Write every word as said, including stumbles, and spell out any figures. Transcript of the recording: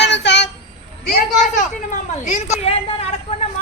Sir దీనికోసం మమ్మల్ని దీనికోసం ఏందని అడగకుండా.